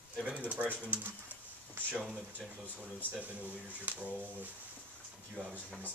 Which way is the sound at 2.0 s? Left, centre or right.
Centre.